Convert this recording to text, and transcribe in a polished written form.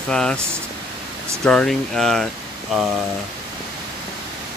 Fest, starting at